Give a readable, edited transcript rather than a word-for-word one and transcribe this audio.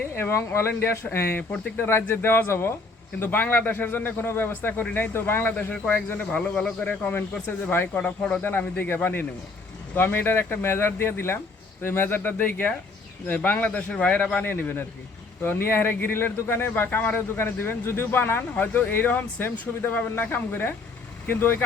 এবং all India প্রত্যেকটা রাজ্যে দেওয়া যাব, কিন্তু বাংলাদেশের জন্য কোনো ব্যবস্থা করি নাই। তো বাংলাদেশের কয়েকজনে ভালো ভালো করে কমেন্ট করছে যে ভাই কটা ফটো দেন, আমি দেখে বানিয়ে নেব। তো আমি এটার একটা মেজার দিয়ে দিলাম। তো এই মেজারটা দেখে বাংলাদেশের ভাইয়েরা বানিয়ে নেবেন আর কি। তো নিয়ে হেরে গ্রিলের দোকানে বা কামারের দোকানে দিবেন। যদিও বানান হয়তো এইরকম সেম সুবিধা পাবেন না কাম করে, কিন্তু ওই।